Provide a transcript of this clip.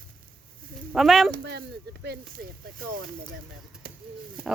บอมแบม แบมเนี่ยจะเป็นเกษตรกรบ่แบมแบม